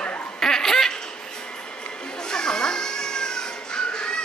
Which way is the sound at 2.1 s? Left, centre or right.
Centre.